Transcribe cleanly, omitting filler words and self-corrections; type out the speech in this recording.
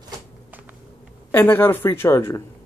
And I got a free charger.